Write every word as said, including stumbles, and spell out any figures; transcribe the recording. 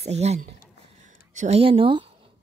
Ayan. So, ayan, oh.